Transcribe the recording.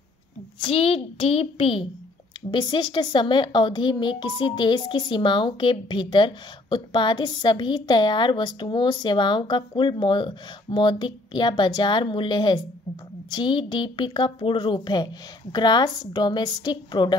GDP विशिष्ट समय अवधि में किसी देश की सीमाओं के भीतर उत्पादित सभी तैयार वस्तुओं सेवाओं का कुल मौद्रिक या बाजार मूल्य है। जीडीपी का पूर्ण रूप है gross domestic product.